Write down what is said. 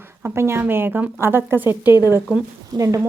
അപ്പം ഞാൻ വേഗം അതൊക്കെ സെറ്റ് ചെയ്ത് വെക്കും. 2-3.